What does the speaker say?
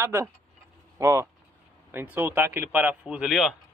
Ó, a gente soltar aquele parafuso ali, ó.